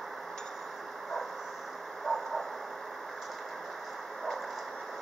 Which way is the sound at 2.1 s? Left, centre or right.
Centre.